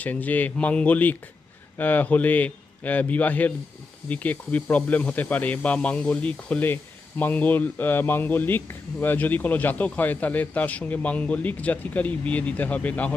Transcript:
যে মাঙ্গলিক হলে বিবাহের দিকে খুবই প্রবলেম হতে পারে, বা মাঙ্গলিক হলে মাঙ্গলিক যদি কোনো জাতক হয় তাহলে তার সঙ্গে মাঙ্গলিক জাতিকারই বিয়ে দিতে হবে, না।